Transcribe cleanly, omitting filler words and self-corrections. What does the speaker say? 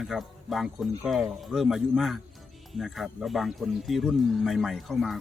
นะครับ บางคนก็เริ่มอายุมาก นะครับ แล้วบางคนที่รุ่นใหม่ ๆ เข้ามา